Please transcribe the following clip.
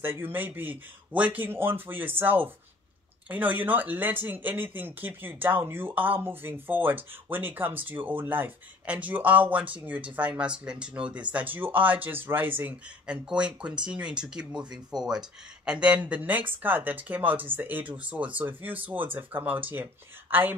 That you may be working on for yourself. You know, you're not letting anything keep you down. You are moving forward when it comes to your own life. And you are wanting your divine masculine to know this, that you are just rising and going, continuing to keep moving forward. And then the next card that came out is the Eight of Swords. So a few swords have come out here. I